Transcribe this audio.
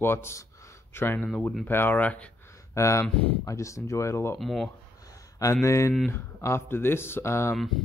Squats, training the wooden power rack. I just enjoy it a lot more. And then after this,